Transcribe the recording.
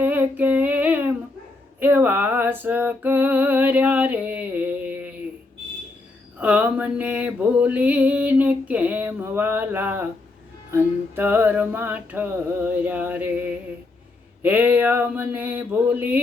કેમ એ વાસ કર્યા રે? અમને ભૂલીને કેમ વાલા અંતરમાં ઠર્યા રે? હે અમને ભૂલી.